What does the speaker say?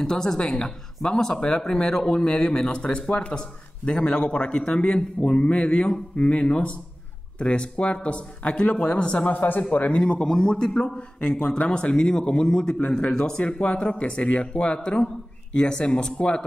Entonces, venga, vamos a operar primero 1 medio menos 3 cuartos. Déjame lo hago por aquí también. 1 medio menos 3 cuartos. Aquí lo podemos hacer más fácil por el mínimo común múltiplo. Encontramos el mínimo común múltiplo entre el 2 y el 4, que sería 4. Y hacemos 4.